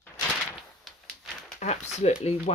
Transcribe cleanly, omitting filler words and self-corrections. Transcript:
Absolutely.